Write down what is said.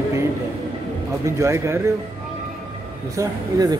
Paint है। आप enjoy कर रहे हो? मूसा इधर देखो।